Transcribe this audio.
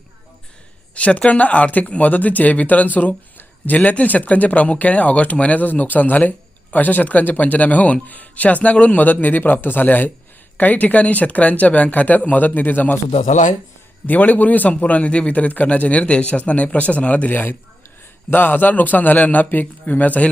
शेतकऱ्यांना आर्थिक मदतीचे वितरण सुरू. जिल्ह्यातील शेतकऱ्यांचे प्रामुख्याने ऑगस्ट महिन्यातच नुकसान झाले. अशा शेतकऱ्यांचे पंचनामे होऊन शासनाकडून मदत निधी प्राप्त झाले आहे. काही ठिकाणी शेतकऱ्यांच्या बँक खात्यात मदत निधी जमासुद्धा झाला आहे. दिवाळीपूर्वी संपूर्ण निधी वितरित करण्याचे निर्देश शासनाने प्रशासनाला दिले आहेत. 10,000 नुकसान झालेल्यांना पीक विम्याचाही.